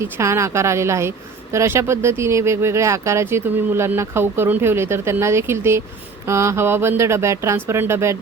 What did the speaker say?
छान आकार आलेला आहे. तर अशा पद्धतीने वेगवेगळ्या आकाराचे तुम्ही मुलांना खाऊ करून ठेवले तर त्यांना देखील ते हवाबंद डब्यात, ट्रान्सपरंट डब्यात.